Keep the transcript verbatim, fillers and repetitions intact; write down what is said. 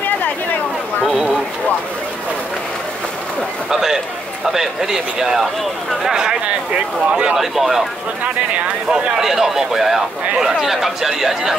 有有有。阿伯，阿伯，彼你的物件啊？有人共你摸哟。好，啊你会当摸过来啊？好啦，真正感谢你啊，真正。